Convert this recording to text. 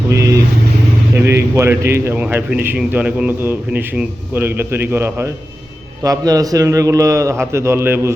খুবই heavy quality এবং high finishing দিয়ে অনেক উন্নত ফিনিশিং করে এগুলো তৈরি করা হয়। তো আপনারা সিলিন্ডারগুলো হাতে ধরলে বুঝবেন।